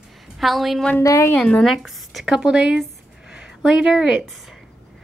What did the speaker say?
Halloween one day and the next couple days later it's